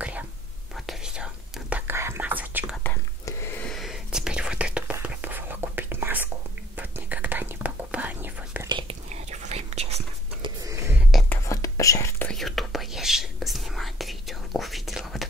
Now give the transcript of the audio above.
Крем. Вот и все. Вот такая масочка, да. Теперь вот эту попробовала купить маску. Вот никогда не покупаю ни Фаберлик, ни Орифлейм, честно. Это вот жертва Ютуба. Я же снимают видео, увидела вот.